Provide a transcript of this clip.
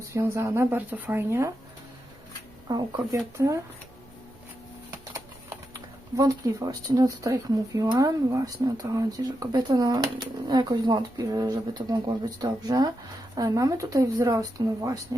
Związane, bardzo fajnie. A u kobiety wątpliwości, no to tak jak mówiłam, właśnie o to chodzi, że kobieta no, jakoś wątpi, żeby to mogło być dobrze. Ale mamy tutaj wzrost, no właśnie.